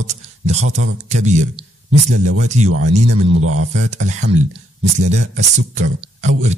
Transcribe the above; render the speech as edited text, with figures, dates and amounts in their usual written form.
لخطر كبير، مثل اللواتي يعانين من مضاعفات الحمل مثل داء السكر أو.